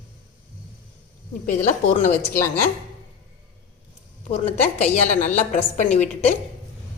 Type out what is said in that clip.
இப்போ இதில் பூரணம் வச்சுக்கலாங்க. பூரணத்தை கையால் நல்லா ப்ரெஸ் பண்ணி விட்டுட்டு.